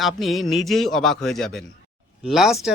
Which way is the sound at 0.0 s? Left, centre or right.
Centre.